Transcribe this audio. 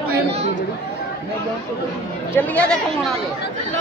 चलिए देखो।